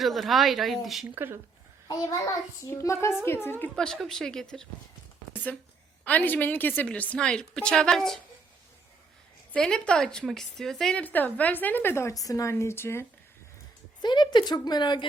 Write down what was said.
Kırılır. Hayır hayır, dişin kırılır. Hayır, ben açıyorum. Git makas getir. Git başka bir şey getir. Kızım. Anneciğim, elini kesebilirsin. Hayır. Bıçağı ver. Zeynep de açmak istiyor. Zeynep de ver. Zeynep'e de açsın anneciğim. Zeynep de çok merak.